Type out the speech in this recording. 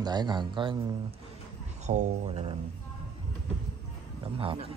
Để còn có khô rồi đóng hộp.